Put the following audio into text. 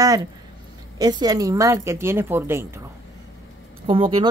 Ese animal que tienes por dentro. Como que no.